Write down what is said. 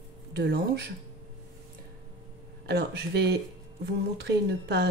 De l'ange. Alors, je vais vous montrer une page.